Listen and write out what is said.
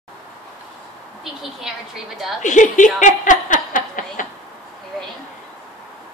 You think he can't retrieve a duck? Ready? You ready?